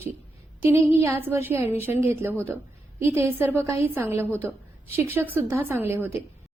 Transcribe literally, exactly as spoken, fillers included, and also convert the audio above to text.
तिनेही याच वर्षी ॲडमिशन घेतलं होतं. इथे सर्व काही चांगलं होतं. शिक्षक सुद्धा चांगले होते.